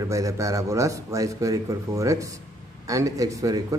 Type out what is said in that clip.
By the parabolas y square equal 4x and x square equal.